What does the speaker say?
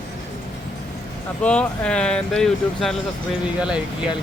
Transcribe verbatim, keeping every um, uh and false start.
അപ്പോൾ എന്റെ YouTube channel subscribe ചെയ്യുക, ലൈക്ക് ചെയ്യുക.